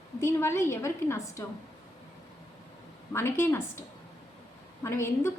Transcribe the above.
దీనివల్ల ఎవరికి నష్టం? మనకే నష్టం. మనం ఎందుకు